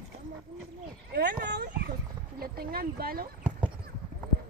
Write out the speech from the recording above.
ይሄን አሁን ሁለተኛ የሚባለው።